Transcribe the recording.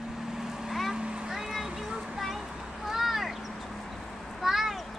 I do by heart. Bye.